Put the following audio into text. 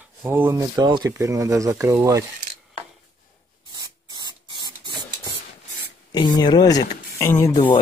Голый металл теперь надо закрывать. И не разик, и не два.